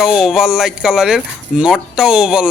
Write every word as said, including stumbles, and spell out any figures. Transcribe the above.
Over light কালারের, নটটাও over.